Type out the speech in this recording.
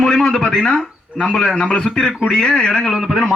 மூலியமா வந்து பாத்தீங்கன்னா நம்மளை சுத்தி இருக்கக்கூடிய இடங்கள் வந்து பாத்தீங்கன்னா.